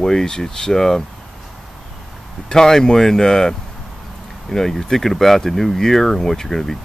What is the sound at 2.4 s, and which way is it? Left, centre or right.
Speech, centre.